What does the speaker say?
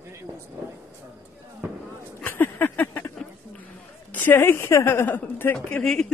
Jacob, take it easy.